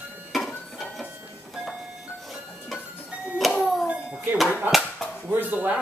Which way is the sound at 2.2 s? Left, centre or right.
Centre.